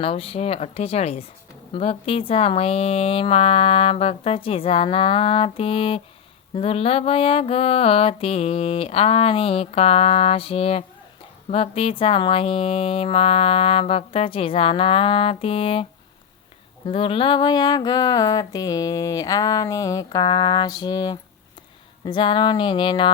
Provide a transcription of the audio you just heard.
948. भक्तीचा महिमा भक्तची जाणती, दुर्लभ या गती आणि काशी. भक्तीचा महिमा भक्तची जाणती, दुर्लभ या गती आणि काशी. जाणून.